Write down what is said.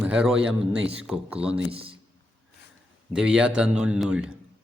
Героям низько вклонись. 9:00.